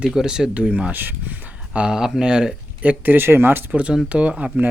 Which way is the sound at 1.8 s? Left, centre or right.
Centre.